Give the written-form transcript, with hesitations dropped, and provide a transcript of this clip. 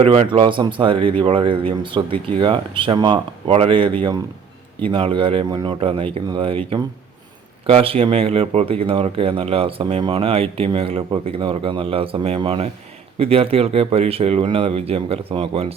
ായിട്ടുള്ള സംസാര രീതി വളരെയധികം ശ്രദ്ധിക്കുക. ക്ഷമ വളരെയധികം ഈ നാളുകാരെ മുന്നോട്ട് നയിക്കുന്നതായിരിക്കും. കാർഷിക മേഖലയിൽ പ്രവർത്തിക്കുന്നവർക്ക് നല്ല സമയമാണ്. IT മേഖലയിൽ പ്രവർത്തിക്കുന്നവർക്ക് നല്ല സമയമാണ്. വിദ്യാർത്ഥികൾക്ക് പരീക്ഷയിൽ ഉന്നത വിജയം കരസ്ഥമാക്കുവാൻ.